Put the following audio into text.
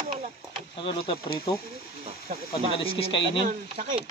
Nagaluto prito. Pati kaliskis kainin. Sakit.